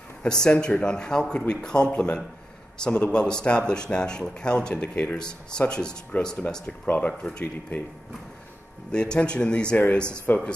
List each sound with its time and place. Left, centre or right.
0.2 s speech: centre
6.6 s speech: left
8.9 s speech: centre
10.2 s speech: left